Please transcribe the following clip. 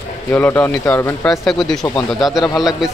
ইয়েলোটাও নিতে পারবেন। প্রাইস থাকবে 250। যার যারা ভালো লাগবে।